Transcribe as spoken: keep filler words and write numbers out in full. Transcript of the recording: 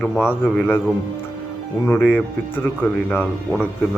விலகும். உன்னுடைய பித்ருக்களினால் உனக்கு.